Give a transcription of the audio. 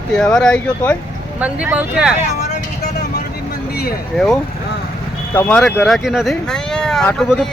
તહેવાર આવી ગયો તોય મંદી બહુ છે. એવું? તમારે ગરાકી નથી? આટલું બધું.